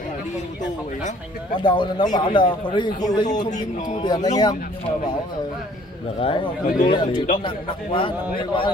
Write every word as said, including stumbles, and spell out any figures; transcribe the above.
Đi ô tô ấy lắm. Ban đầu là nó bảo là free, không tính không tính thu tiền anh em, nhưng mà bảo là Được đấy, Ô tô nó không chủ động. Nặng nặng quá, nặng quá.